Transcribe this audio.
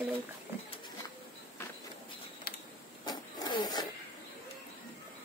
Welcome.